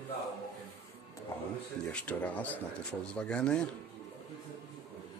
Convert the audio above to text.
O, jeszcze raz na te Volkswageny.